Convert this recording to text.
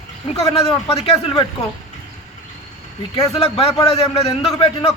ఇంకొక 10 కేసులు పెట్టుకో. ఈ కేసులకు భయపడేది ఏం లేదు. ఎందుకు పెట్టినో?